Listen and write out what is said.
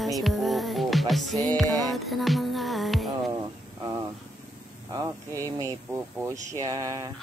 May pupo kasi. Oh. Okay, may pupo siya.